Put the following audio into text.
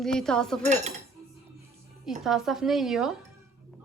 Yiğit Asaf ne yiyor?